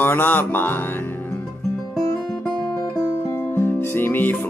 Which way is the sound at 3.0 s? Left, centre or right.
Left.